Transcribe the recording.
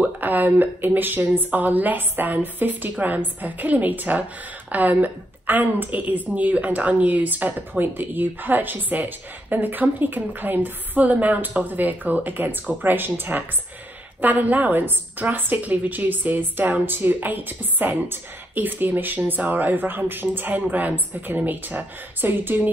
Emissions are less than 50 grams per kilometre, and it is new and unused at the point that you purchase it, then the company can claim the full amount of the vehicle against corporation tax. That allowance drastically reduces down to 8% if the emissions are over 110 grams per kilometre. So you do need